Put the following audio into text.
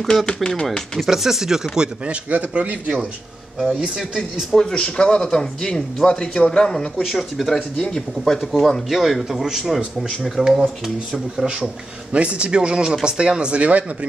Когда ты понимаешь. И процесс идет какой-то, понимаешь, когда ты пролив делаешь. Если ты используешь шоколада там в день 2-3 килограмма, на кой черт тебе тратить деньги, покупать такую ванну? Делай это вручную с помощью микроволновки, и все будет хорошо. Но если тебе уже нужно постоянно заливать, например,